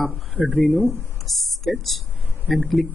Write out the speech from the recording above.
Arduino sketch and click.